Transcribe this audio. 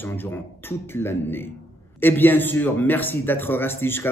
Durant toute l'année. Et bien sûr, merci d'être resté jusqu'à